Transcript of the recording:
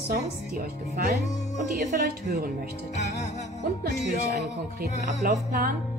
Songs, die euch gefallen und die ihr vielleicht hören möchtet. Und natürlich einen konkreten Ablaufplan,